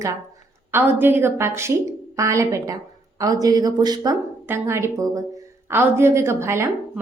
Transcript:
ഔദ്യോഗിക പക്ഷി പാലപ്പെട്ട. ഔദ്യോഗിക പുഷ്പം തങ്ങാടിപ്പൂവ്. ഔദ്യോഗിക ഫലം.